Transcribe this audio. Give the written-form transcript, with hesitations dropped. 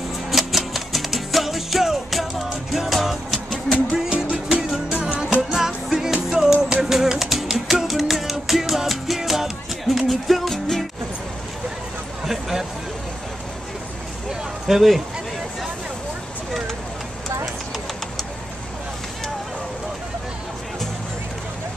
It's all a show, come on, come on. If you read between the lines, your life seems so rehearsed. It's over now, give up, give up. We don't need. Hey, Lee. And then I saw him at Warped Tour last year.